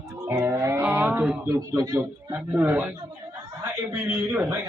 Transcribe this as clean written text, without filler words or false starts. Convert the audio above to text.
อ๋อ จุกจุกจุกจุกโอ้ ถ้า MVP นี่ผมให้